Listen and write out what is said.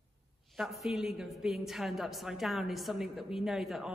That feeling of being turned upside down is something that we know that our